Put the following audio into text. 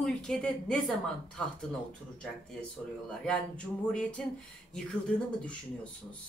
Ülkede ne zaman tahtına oturacak diye soruyorlar. Yani Cumhuriyet'in yıkıldığını mı düşünüyorsunuz?